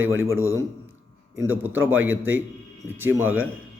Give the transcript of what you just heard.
வழிபடுவதும் இந்த புத்திரபாகியத்தை நிச்சயமாக.